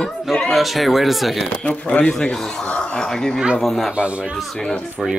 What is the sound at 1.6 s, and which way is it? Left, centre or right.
Speech, left.